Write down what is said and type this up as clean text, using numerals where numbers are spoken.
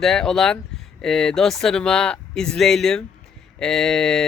Olan dostlarıma izleyelim.